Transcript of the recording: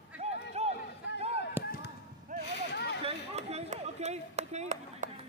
Okay.